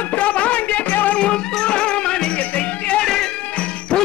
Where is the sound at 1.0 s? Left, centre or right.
Left.